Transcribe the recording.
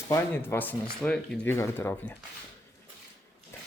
Спальні, два санузли і дві гардеробні.